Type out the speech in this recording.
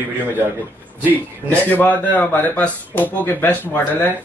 Video में जाके। जी। इसके बाद हमारे पास ओप्पो के बेस्ट मॉडल है।